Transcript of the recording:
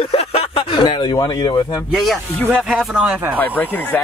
Natalie, you want to eat it with him? Yeah, yeah. You have half and I'll have half. All right, break it exactly.